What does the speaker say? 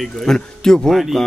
होइन, त्यो भो।